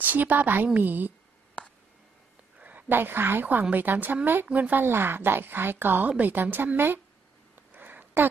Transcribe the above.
七八百米. Đại khái khoảng 700-800 mét, nguyên văn là đại khái có 700-800 mét. 大。